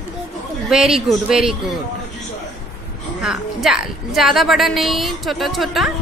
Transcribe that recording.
Very good, very good. हाँ, ज़्यादा बड़ा नहीं, छोटा छोटा।